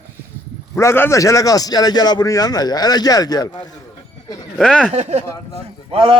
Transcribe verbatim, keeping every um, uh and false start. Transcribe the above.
Ula kardeş hele kalsın, hele gel bunun yanına ya. Hele gel gel. He? Valla.